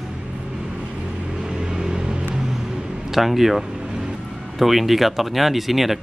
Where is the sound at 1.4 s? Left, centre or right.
Right.